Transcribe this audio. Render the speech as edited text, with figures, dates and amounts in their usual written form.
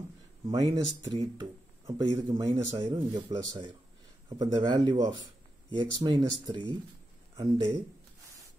Minus 3 2. அப்போ இதுக்கு minus ஆயிரும், இங்கே ப்ளஸ் ஆயிரும். அப்போ இந்த value of x minus 3 and.